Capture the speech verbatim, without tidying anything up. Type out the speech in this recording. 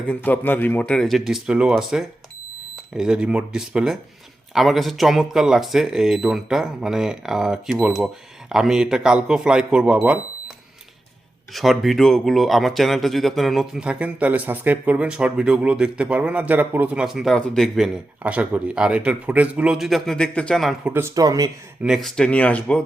কিন্তু আপনার রিমোটের এই যে ডিসপ্লেও আছে, এই যে রিমোট ডিসপ্লে। আমার কাছে চমৎকার লাগছে এই ড্রোনটা, মানে কি বলবো, আমি এটা কালকেও ফ্লাই করবো আবার। শর্ট ভিডিওগুলো, আমার চ্যানেলটা যদি আপনারা নতুন থাকেন তাহলে সাবস্ক্রাইব করবেন, শর্ট ভিডিওগুলো দেখতে পারবেন। আর যারা পুরাতন আছেন তারা তো দেখবেনই আশা করি। আর এটার ফুটেজগুলো যদি আপনি দেখতে চান, আমি ফুটেজটাও আমি নেক্সটে নিয়ে আসবো।